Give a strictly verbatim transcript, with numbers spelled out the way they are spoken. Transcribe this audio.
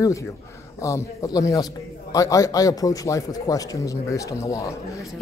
With you. Um, but let me ask, I, I, I approach life with questions and based on the law.